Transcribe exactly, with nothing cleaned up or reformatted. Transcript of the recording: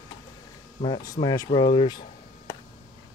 Smash Brothers.